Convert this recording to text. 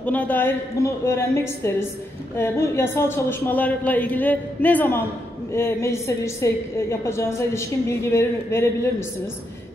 Buna dair bunu öğrenmek isteriz. Bu yasal çalışmalarla ilgili ne zaman meclise bir sevk yapacağınıza ilişkin bilgi verebilir misiniz?